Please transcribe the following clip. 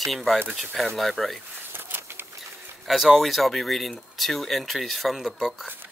By the Japan Library. As always, I'll be reading two entries from the book.